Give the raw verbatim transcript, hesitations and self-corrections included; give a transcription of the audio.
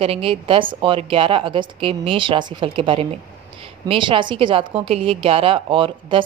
करेंगे दस और ग्यारह अगस्त के मेष राशिफल के बारे में। मेष राशि के जातकों के लिए ग्यारह और दस।